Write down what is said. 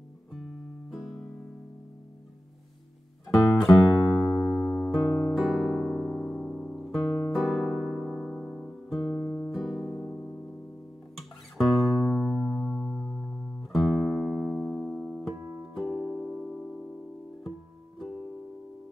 (no speech)